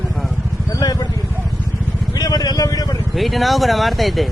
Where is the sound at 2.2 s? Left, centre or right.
Left.